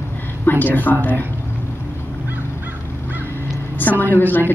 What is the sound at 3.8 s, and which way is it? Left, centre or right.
Speech, left.